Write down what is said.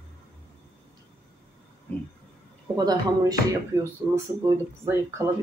O kadar hamur işi yapıyorsun. Nasıl böyle zayıf kalabiliyorsun?